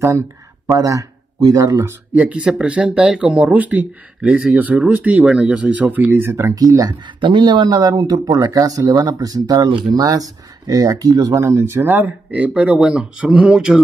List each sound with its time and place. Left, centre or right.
0.7 s speech: right
2.1 s speech: centre; by 6.5 s right
6.5 s speech: right
7.2 s speech: right
9.7 s speech: right
9.9 s speech: right
11.3 s speech: right; by 13.7 s centre